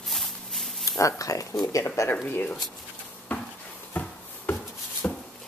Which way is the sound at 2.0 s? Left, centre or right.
Left.